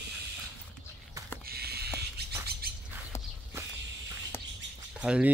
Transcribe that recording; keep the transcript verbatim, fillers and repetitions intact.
달리.